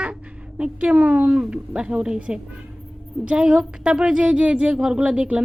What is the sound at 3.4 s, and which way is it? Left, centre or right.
A woman's voice, centre.